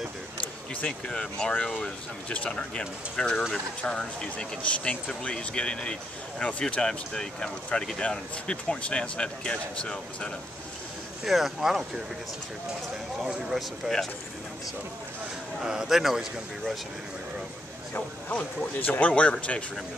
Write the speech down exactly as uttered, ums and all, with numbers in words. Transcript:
They do. Do you think uh, Mario is, I mean, just on, again, very early returns, do you think instinctively he's getting a, I know a few times today he kind of would try to get down in three-point stance and had to catch himself. Is that a... Yeah, well, I don't care if he gets the three-point stance as long as he rushes the passer, yeah. You know. So uh, they know he's gonna be rushing anyway, probably. How, how important is that? so Whatever it takes for him to